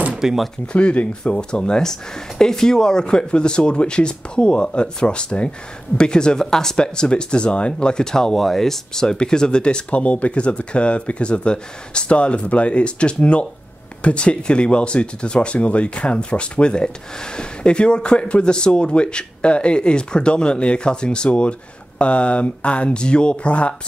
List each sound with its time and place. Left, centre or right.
0.2 s speech: centre
0.7 s speech: left
9.8 s speech: left